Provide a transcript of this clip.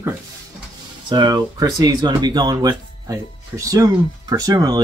So Chrissy's going to be going with, I presumably.